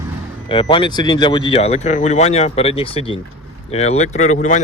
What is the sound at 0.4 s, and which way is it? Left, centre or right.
Speech, centre.